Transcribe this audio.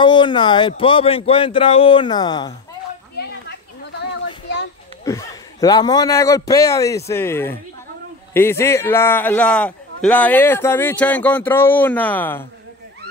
Una, el pop encuentra una. No te voy a golpear. La mona golpea, dice. Y sí, esta bicha encontró una.